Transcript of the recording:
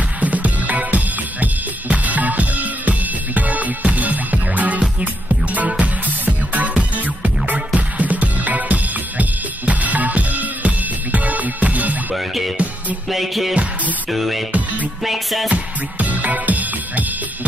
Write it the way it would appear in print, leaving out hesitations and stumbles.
Work it, make it, do it, makes us.